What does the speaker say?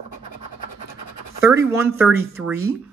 31-33.